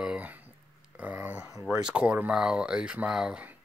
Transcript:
Race quarter mile, eighth mile.